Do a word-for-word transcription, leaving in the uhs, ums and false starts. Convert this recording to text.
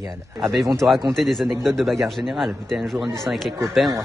Ah ben ils vont te raconter des anecdotes de bagarre générale. Putain, un jour on descend avec les copains, on va